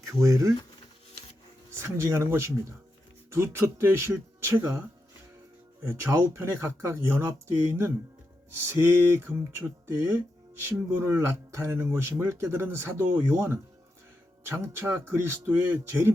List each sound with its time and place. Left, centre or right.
0.0 s speech: right
1.7 s speech: right
5.8 s speech: right
8.5 s a sound: right
9.4 s speech: right